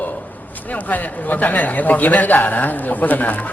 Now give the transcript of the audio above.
นี่ของใครเนี่ย ทนไหมเนี่ยอย่างเงี้ย เมื่อกี้ไม่ได้ด่านะโฆษณา